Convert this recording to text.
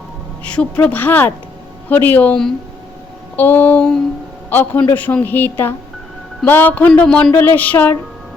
সুপ্রভাত, হরি ওম। ওম অখণ্ড সংহিতা বা অখণ্ড মণ্ডলেশ্বর।